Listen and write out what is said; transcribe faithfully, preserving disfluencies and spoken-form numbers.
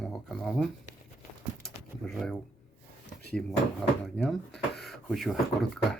Мого каналу. Бажаю всім вам гарного дня. Хочу коротко.